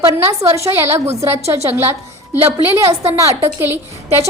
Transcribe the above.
50 वर्ष याला गुजरातच्या जंगलात लपलेले असताना अटक केली. त्याच्या.